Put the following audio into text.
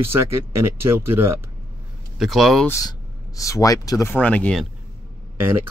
Second, and it tilted up. To close, swipe to the front again, and it